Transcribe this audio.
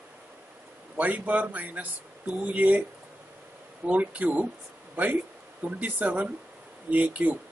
Y bar minus 2a whole cube by 27a cube.